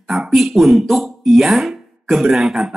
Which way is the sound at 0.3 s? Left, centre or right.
Centre.